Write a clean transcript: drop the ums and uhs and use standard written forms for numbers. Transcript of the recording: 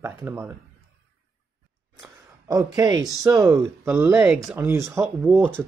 Back in a moment. Okay, so the legs, I'm going to use hot water.